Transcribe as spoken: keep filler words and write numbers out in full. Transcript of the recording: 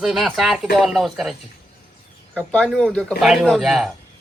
ना सारखी देवाला नवस करायची. का पाणी होऊ दे, का पाणी पाणी होऊ जाऊ दे. द्या.